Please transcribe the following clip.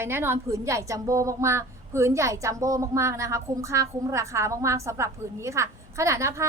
แน่นอนผืนใหญ่จัมโบ้มากๆ ผืนใหญ่จัมโบ้มากๆนะคะ คุ้มค่าคุ้มราคามากๆสำหรับผืนนี้ค่ะ ขนาดหน้าผ้า